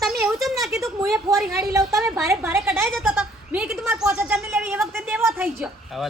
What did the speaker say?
તમે એવું ચમ ના કીધું કે હું એ ફોરી હાડી લઉં? તમે ભારે ભારે કઢાઈ જતા હતા. મેં કીધું મારે 5000 ની લેવી, એ વખતે દેવો થઈ ગયો. હવે.